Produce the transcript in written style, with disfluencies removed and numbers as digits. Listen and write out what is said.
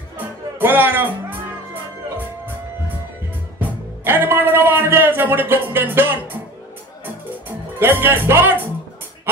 Well, I know. Any man when I want the girls, them when they go, them done. Them get done.